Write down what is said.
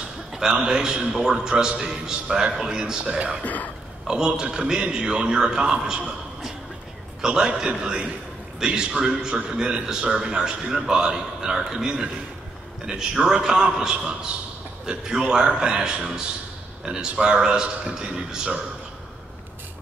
Foundation Board of Trustees, faculty, and staff, I want to commend you on your accomplishment. Collectively, these groups are committed to serving our student body and our community, and it's your accomplishments that fuel our passions and inspire us to continue to serve.